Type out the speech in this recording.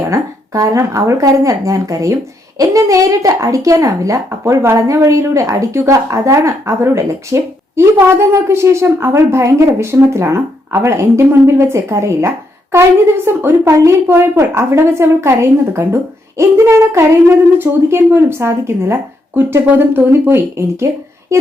കാരണം അവൾ കരഞ്ഞാൽ ഞാൻ കരയും. എന്നെ നേരിട്ട് അടിക്കാനാവില്ല. അപ്പോൾ വളഞ്ഞ വഴിയിലൂടെ അടിക്കുക, അതാണ് അവരുടെ ലക്ഷ്യം. ഈ വാദങ്ങൾക്ക് ശേഷം അവൾ ഭയങ്കര വിഷമത്തിലാണ്. അവൾ എന്റെ മുൻപിൽ വെച്ച് കരയില്ല. കഴിഞ്ഞ ദിവസം ഒരു പള്ളിയിൽ പോയപ്പോൾ അവിടെ വെച്ച് അവൾ കരയുന്നത് കണ്ടു. എന്തിനാണ് കരയുന്നതെന്ന് ചോദിക്കാൻ പോലും സാധിക്കുന്നില്ല. കുറ്റബോധം തോന്നിപ്പോയി എനിക്ക്.